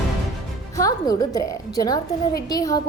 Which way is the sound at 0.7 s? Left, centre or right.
Centre.